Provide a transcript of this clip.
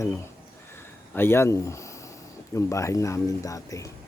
Ano. Ayan, yung bahay namin dati.